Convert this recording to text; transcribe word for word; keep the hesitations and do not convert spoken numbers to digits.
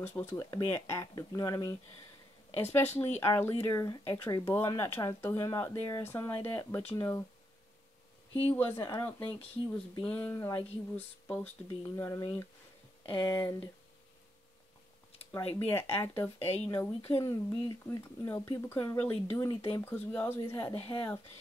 Were supposed to be active, you know what I mean? Especially our leader, X-Ray Bull. I'm not trying to throw him out there or something like that, but you know, he wasn't, I don't think he was being like he was supposed to be, you know what I mean? And like being active, and you know, we couldn't, we, we you know, people couldn't really do anything because we always had to have.